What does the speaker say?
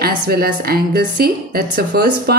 As well as angle C. That's the first part.